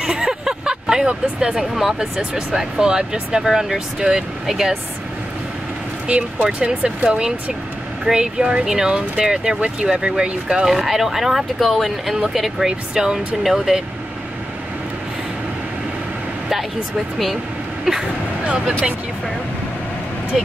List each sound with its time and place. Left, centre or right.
0.0 s speech: centre
6.0 s speech: right
10.7 s speech: centre
17.9 s speech: centre
20.3 s speech: centre